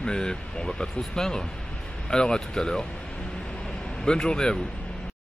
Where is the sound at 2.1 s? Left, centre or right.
Centre.